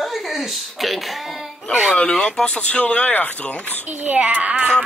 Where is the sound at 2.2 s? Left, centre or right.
Left.